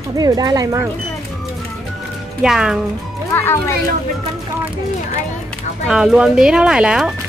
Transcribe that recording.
พี่อยู่ได้อะไรมั่ง ยัง ก็เอาไมโลเป็นก้อนๆนี่อันนี้เอาไป รวมดีเท่าไหร่แล้ว